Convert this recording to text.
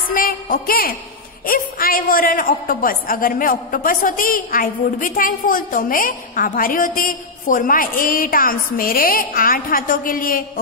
में। Okay, if I were an octopus, अगर मैं ऑक्टोपस होती, I would be thankful, तो मैं आभारी होती, for my 8 arms, मेरे 8 हाथों के लिए।